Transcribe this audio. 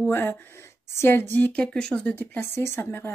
Ou si elle dit quelque chose de déplacé, sa mère.